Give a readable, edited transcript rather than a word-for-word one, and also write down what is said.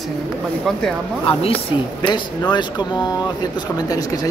Maricón te ama. A mí sí, ¿ves? No es como ciertos comentarios que se